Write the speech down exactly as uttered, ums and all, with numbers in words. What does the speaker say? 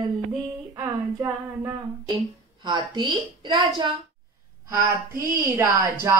जल्दी आ जाना। हाथी राजा, हाथी राजा।